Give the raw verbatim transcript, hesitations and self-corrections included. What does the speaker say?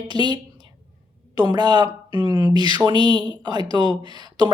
তোমরা ভীষণই হয়তো তোমরা।